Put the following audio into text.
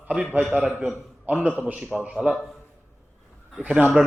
হাবিব ভাই তার একজন অন্যতম সিপাহসালার। এখানে আমরা।